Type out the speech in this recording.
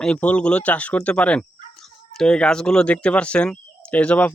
এই ফুলগুলো চাষ করতে পারেন। তো এই গাছগুলো দেখতে পাচ্ছেন, এই জবা।